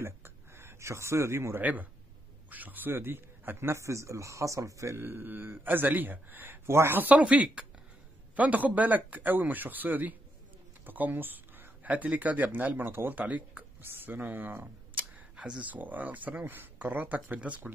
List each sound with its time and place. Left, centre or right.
0.0 s a sound: right
1.6 s a man's voice: right
3.7 s speech: right
5.0 s speech: right
7.0 s speech: right
7.2 s speech: right
10.9 s a sound: right
11.9 s speech: right
13.1 s speech: right
13.7 s speech: right
15.3 s a sound: centre
15.6 s speech: right